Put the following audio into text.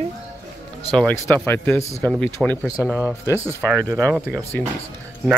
So like stuff like this is going to be 20% off. This is fire, dude. I don't think I've seen these.